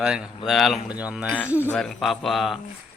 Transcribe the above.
பாருங்க, முதல் வேலை முடிஞ்சு வந்தேன். பாருங்க பாப்பா.